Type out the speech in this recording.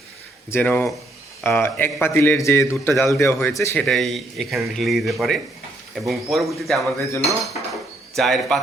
যেন এক পাতিলের যে দুধটা জাল দেওয়া হয়েছে সেটাই এখানে ঢেলে দিতে পারে এবং পরবর্তীতে আমাদের জন্য চায়ের।